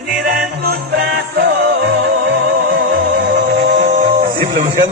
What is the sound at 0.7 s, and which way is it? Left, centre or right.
Music, right.